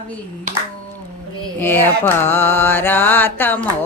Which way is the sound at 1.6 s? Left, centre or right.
Centre.